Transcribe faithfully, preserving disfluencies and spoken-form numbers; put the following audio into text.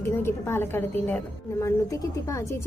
നോക്കിയപ്പോൾ പാലക്കാട് എത്തിയിട്ടുണ്ടായിരുന്നു. പിന്നെ മണ്ണുത്തിക്ക് എത്തിയപ്പോൾ ആ ചേച്ചി.